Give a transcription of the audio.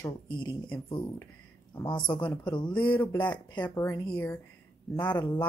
Eating and food. I'm also going to put a little black pepper in here. Not a lot.